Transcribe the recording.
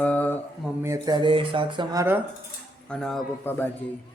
Mummy અત્યારે શાક સમારે અને પપ્પા બહાર જઈ.